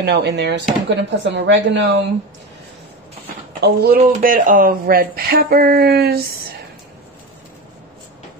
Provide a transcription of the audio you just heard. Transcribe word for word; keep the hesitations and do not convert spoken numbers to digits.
In there, so I'm gonna put some oregano, a little bit of red peppers.